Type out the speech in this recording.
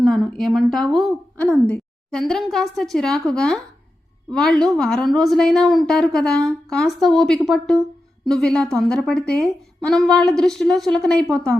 ఏమంటావు అని అంది. చంద్రం కాస్త చిరాకుగా, వాళ్ళు వారం రోజులైనా ఉంటారు కదా, కాస్త ఓపిక పట్టు. నువ్విలా తొందరపడితే మనం వాళ్ళ దృష్టిలో చులకనైపోతాం.